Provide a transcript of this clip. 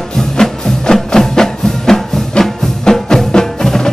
(no speech)